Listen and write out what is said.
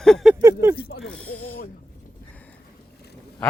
피 빠져.